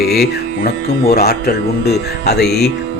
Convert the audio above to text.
உனக்கும் ஒரு ஆற்றல் உண்டு. அதை.